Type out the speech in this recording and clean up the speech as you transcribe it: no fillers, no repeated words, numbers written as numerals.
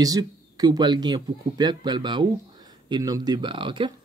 Mezi ke ou pral genyen pou koupe a ki pral ba ou e nonb de ba a, ok.